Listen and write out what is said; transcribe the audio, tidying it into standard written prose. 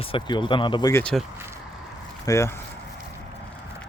Yoldan araba geçer veya.